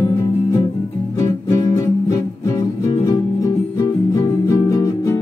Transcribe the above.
(no speech)